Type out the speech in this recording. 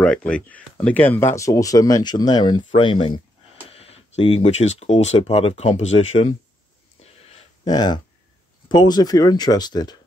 Correctly. And again, that's also mentioned there in framing, see, which is also part of composition. Yeah. Pause if you're interested.